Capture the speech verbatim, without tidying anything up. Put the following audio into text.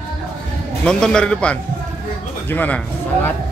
Nonton dari depan. Gimana? Sangat.